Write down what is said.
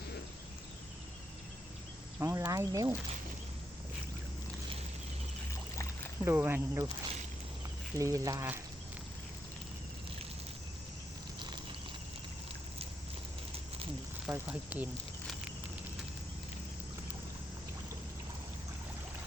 เอาไล่เร็ว ดูมันดู ลีลา ค่อยๆกิน